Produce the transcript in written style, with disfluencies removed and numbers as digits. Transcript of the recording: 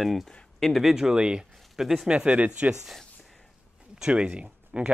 And individually, but this method, it's just too easy.